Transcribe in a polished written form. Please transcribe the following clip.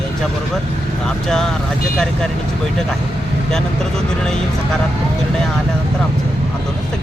यांच्याबरोबर आमच्या राज्य कार्यकारिणीची बैठक आहे. त्यानंतर जो निर्णय येईल, सकारात्मक निर्णय आल्यानंतर आमचं आंदोलन स्थगित.